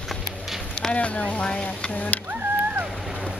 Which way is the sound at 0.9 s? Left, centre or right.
Left.